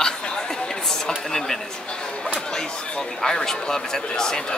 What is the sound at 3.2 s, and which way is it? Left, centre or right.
Speech, centre.